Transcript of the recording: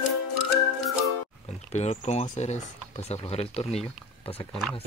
Bueno, lo primero que vamos a hacer es aflojar el tornillo para sacarlo.